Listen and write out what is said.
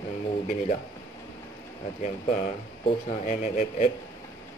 Ng movie nila. At yan pa, post ng MMFF.